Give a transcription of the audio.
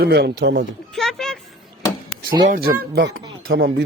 Kırmayalım tamam hadi. Köpek. Çınar'cığım bak tamam bir.